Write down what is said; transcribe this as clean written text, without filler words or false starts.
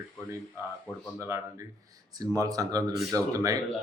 పెట్టుకొని కోడి పందాలు ఆడండి. సినిమాలు సంక్రాంతి రిలీజ్ అవుతున్నాయి.